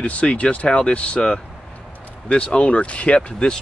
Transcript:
To see just how this owner kept this